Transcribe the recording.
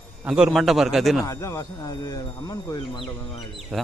அங்கே ஒரு மண்டபம் இருக்குது, அது என்ன? அதுதான் அது அம்மன் கோயில் மண்டபம் தான் இது. அதான்.